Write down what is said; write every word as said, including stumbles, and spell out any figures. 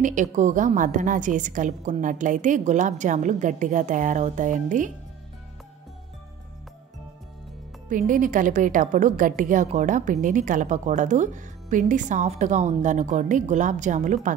ఎక్కువగా మద్దన చేసి కలుపుకున్నట్లయితే గులాబ్ జాములు గట్టిగా తయారవుతాయండి. పిండిని కలిపేటప్పుడు గట్టిగా కూడా పిండిని కలపకూడదు. పిండి సాఫ్ట్గా ఉందనుకోండి గులాబ్ జాములు.